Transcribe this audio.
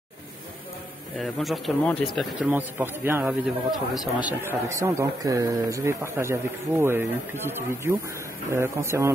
Bonjour tout le monde, j'espère que tout le monde se porte bien, ravi de vous retrouver sur ma chaîne traduction. Donc je vais partager avec vous une petite vidéo concernant.